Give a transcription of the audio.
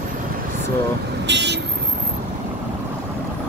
So.